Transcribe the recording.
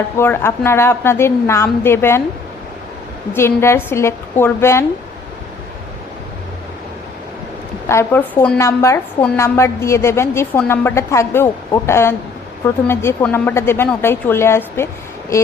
তারপর আপনারা আপনাদের নাম দেবেন, জেন্ডার সিলেক্ট করবেন, তারপর ফোন নাম্বার দিয়ে দেবেন। যে ফোন নাম্বারটা থাকবে ওটা প্রথমে যে ফোন নাম্বারটা দেবেন ওটাই চলে আসবে।